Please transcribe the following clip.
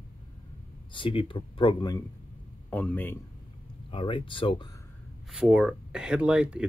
CV programming on main. All right, so for headlight,